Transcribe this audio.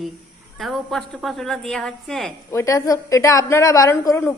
তাও উপাস টুপাস ওগুলো দেওয়া হচ্ছে। ওইটা তো, এটা আপনারা বারণ করুন।